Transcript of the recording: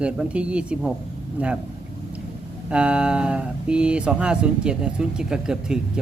กิดวันที่ 26 นะครับ ปี 2507เนี่ย07ก็เกือบถึก